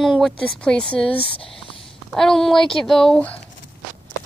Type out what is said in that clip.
Know what this place is. I don't like it though.